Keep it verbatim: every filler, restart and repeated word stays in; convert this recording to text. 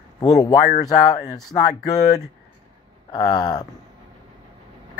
The little wires out, and it's not good. Uh,